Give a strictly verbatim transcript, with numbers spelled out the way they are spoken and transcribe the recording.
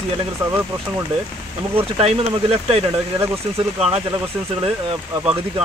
അല്ലെങ്കിൽ സർവർ പ്രശ്നം കൊണ്ട് നമുക്ക് കുറച്ച് ടൈം നമുക്ക് ലെഫ്റ്റ് ആയിട്ടുണ്ട്. ചില ക്വസ്റ്റ്യൻസുകൾ കാണാം, ചില ക്വസ്റ്റ്യൻസുകൾ പകുതി.